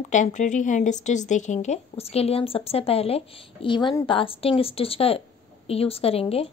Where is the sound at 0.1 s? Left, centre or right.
Left.